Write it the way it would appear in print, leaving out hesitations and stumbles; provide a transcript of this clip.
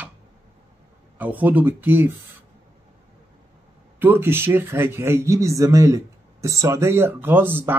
أو خده بالكيف. تركي الشيخ هيجيب الزمالك السعودية غصب.